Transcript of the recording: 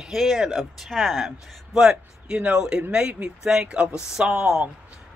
Ahead of time. But, you know, it made me think of a song.